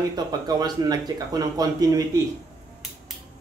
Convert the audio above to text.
Ito pagka once na nag-check ako ng continuity.